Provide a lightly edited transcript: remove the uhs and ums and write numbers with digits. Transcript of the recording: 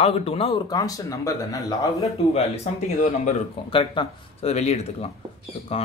Lock டூனா ஒரு constant number தானே, லாகில் two value something ஏதோ ஒரு நம்பர் இருக்கும், கரெக்டாக? ஸோ அதை வெளியே எடுத்துக்கலாம். ஸோ.